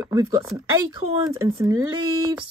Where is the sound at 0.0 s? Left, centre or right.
Centre.